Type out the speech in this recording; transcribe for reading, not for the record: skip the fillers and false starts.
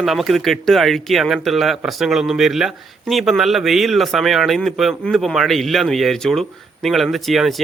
നമുക്കിത് കെട്ട് അഴുക്കി അങ്ങനത്തെ ഉള്ള പ്രശ്നങ്ങളൊന്നും വരില്ല. ഇനിയിപ്പം നല്ല വെയിലുള്ള സമയമാണ്, ഇന്നിപ്പോൾ മഴയില്ല എന്ന് വിചാരിച്ചോളൂ. നിങ്ങൾ എന്താ ചെയ്യാന്ന് വെച്ച്